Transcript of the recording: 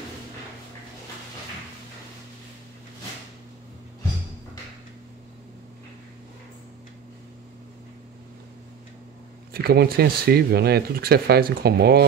Fica muito sensível, né? Tudo que você faz incomoda.